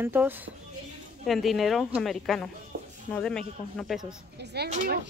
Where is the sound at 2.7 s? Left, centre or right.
Right.